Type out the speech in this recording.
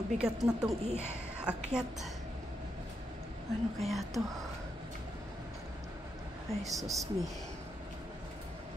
Bigat na tong iakyat. Ano kaya to? Ay, sus me.